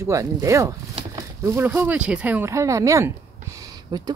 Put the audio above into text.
왔는데요. 요걸로 흙을 재사용을 하려면